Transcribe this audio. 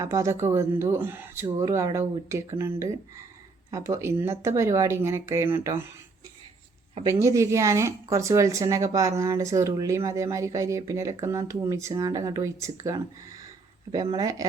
അപ്പോൾ അതൊക്കെ വെന്തു, ചോറും അവിടെ ഊറ്റി വെക്കുന്നുണ്ട്. അപ്പോൾ ഇന്നത്തെ പരിപാടി ഇങ്ങനെയൊക്കെയാണ് കേട്ടോ. അപ്പോൾ ഇനി ഇതിലേക്ക് ഞാൻ കുറച്ച് വെളിച്ചെണ്ണയൊക്കെ പാർന്നാണ്ട് ചെറുള്ളിയും അതേമാതിരി കരിവേപ്പിന്റെ ഇലയൊക്കെ ഒന്ന് തൂമിച്ചങ്ങാണ്ട് അങ്ങോട്ട് ഒഴിച്ചിരിക്കുകയാണ്. അപ്പോൾ നമ്മളെ